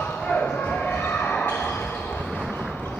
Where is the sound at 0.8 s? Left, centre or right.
Left.